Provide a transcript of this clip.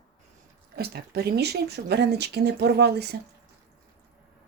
Ось так перемішуємо, щоб варенички не порвалися.